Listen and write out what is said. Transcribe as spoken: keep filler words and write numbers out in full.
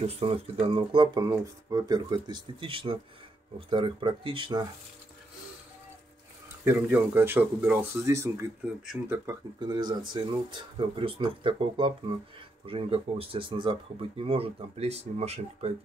Установки данного клапана, ну, во-первых, это эстетично, во-вторых, практично. Первым делом, когда человек убирался здесь, он говорит, почему так пахнет канализацией? Ну, вот, при установке такого клапана уже никакого, естественно, запаха быть не может, там плесень в машинке, поэтому.